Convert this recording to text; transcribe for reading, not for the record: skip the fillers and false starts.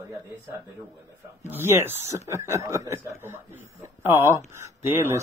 Det är så här beroendeframkallande. Yes! Ja, det ska komma ut något. Ja, det är.